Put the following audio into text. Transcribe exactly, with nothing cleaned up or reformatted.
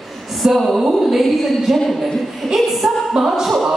So, ladies and gentlemen, in some martial